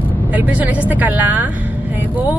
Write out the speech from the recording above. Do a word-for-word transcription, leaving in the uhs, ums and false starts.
Ελπίζω να είσαστε καλά. Εγώ